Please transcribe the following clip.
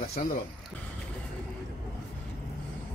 Alessandro.